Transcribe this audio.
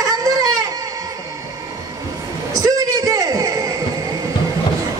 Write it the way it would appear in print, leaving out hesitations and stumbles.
Hundirê Sûrî de.